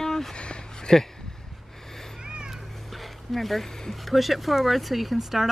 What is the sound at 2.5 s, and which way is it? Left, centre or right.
Speech, centre.